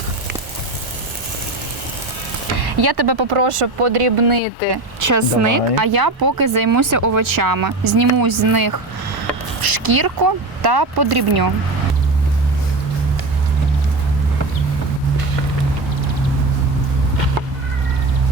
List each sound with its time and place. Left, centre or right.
2.6 s speech: right
4.9 s speech: right